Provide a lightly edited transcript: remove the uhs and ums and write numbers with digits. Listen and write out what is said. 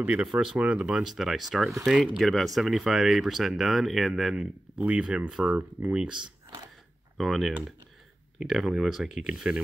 Would be the first one of the bunch that I start to paint, get about 75-80% done, and then leave him for weeks on end. He definitely looks like he could fit in.